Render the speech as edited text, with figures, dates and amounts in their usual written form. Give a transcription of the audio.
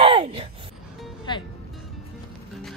Hey.